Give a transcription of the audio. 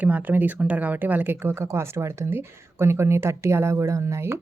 మాత్రమే తీసుకుంటారు కాబట్టి వాళ్ళకి ఎక్కువ కాస్ట్ పడుతుంది. కొన్ని కొన్ని 30 అలా కూడా ఉన్నాయి.